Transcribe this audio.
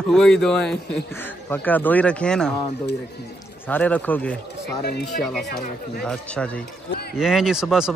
वही दो हैं। पक्का दो ही रखे हैं ना? हाँ, दो ही रखे हैं। सारे रखोगे? सारे इंशाल्लाह सारे रखेंगे। अच्छा जी, ये हैं जी सुबह सुबह।